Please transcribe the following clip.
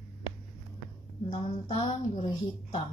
Mentang-mentang gue hitam.